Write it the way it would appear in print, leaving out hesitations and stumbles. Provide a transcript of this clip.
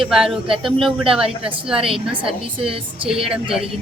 వారు గతంలో కూడా వారి ట్రస్ట్ ద్వారా ఎన్నో సర్వీసెస్ చేయడం జరిగింది.